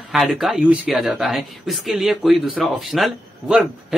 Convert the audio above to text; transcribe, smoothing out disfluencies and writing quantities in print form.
Had का use किया जाता है। इसके लिए कोई दूसरा ऑप्शनल वर्ब।